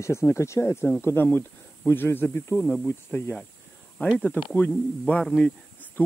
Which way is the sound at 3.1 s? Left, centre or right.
Left.